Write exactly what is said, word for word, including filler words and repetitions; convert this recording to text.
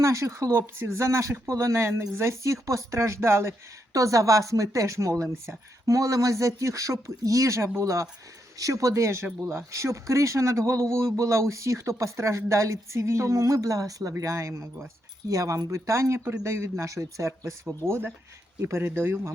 Наших хлопців, за наших полонених, за всіх постраждалих, то за вас ми теж молимося. Молимось за тих, щоб їжа була, щоб одежа була, щоб криша над головою була усіх, хто постраждалі цивільні. Тому ми благословляємо вас. Я вам вітання передаю від нашої церкви «Свобода» і передаю вам.